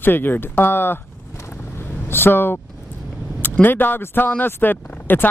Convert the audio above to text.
Figured. So Nate Dogg was telling us that it's